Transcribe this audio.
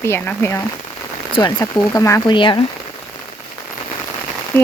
ປ່ຽນເນາະພີ່ນ້ອง ส่วนสปูก็มาผู้เดียวเนาะ.